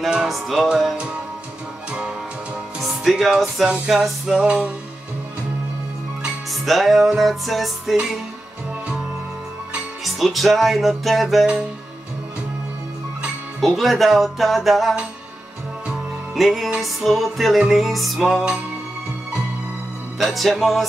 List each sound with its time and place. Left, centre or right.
0.1 s music: centre
1.9 s music: centre
2.8 s speech: centre
3.6 s music: centre
3.9 s music: centre
4.4 s music: centre
6.6 s music: centre
10.0 s music: centre
13.6 s music: centre
16.3 s music: centre
20.2 s music: centre